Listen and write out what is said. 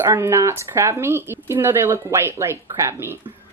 Are not crab meat, even though they look white like crab meat.